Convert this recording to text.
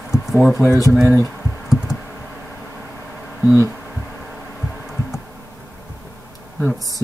4 players remaining. Let's see.